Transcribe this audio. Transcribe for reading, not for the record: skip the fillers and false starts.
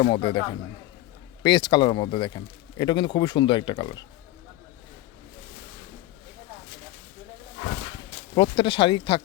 মধ্যে দেখেন, পেস্ট কালারের মধ্যে দেখেন, এটা কিন্তু খুবই সুন্দর একটা কালার। প্রত্যেকটা শাড়ি থাকছে।